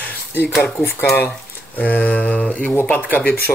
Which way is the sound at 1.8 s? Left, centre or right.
Left.